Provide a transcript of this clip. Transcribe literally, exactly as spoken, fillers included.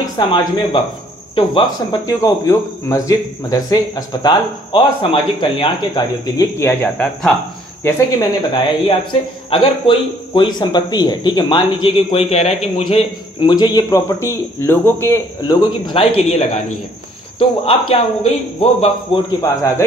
समाज में वक्फ, तो वक्फ संपत्तियों का उपयोग मस्जिद, मदरसे, अस्पताल और सामाजिक कल्याण के कार्यों के लिए किया जाता था। जैसे कि मैंने बताया ही आपसे, अगर कोई कोई संपत्ति है, ठीक है, मान लीजिए कि कोई कह रहा है कि मुझे मुझे ये प्रॉपर्टी लोगों के लोगों की भलाई के लिए लगानी है, तो अब क्या हो गई, वो वक्फ बोर्ड के पास आ गई।